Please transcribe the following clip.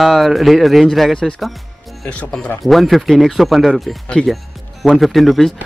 Range रहेगा sir इसका? 115। 115, 115 रुपये, ठीक है, 115 रुपीज़।